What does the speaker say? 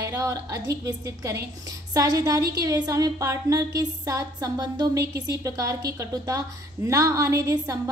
और अधिक विस्तृत करें। साझेदारी के व्यवसाय में पार्टनर के साथ संबंधों में किसी प्रकार की कटुता न आने दें।